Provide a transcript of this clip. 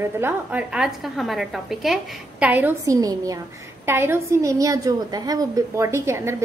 मृदुला और आज का हमारा टॉपिक है टायरोसिनेमिया। टायरोसिनेमिया जो होता है वो बॉडी के अंदर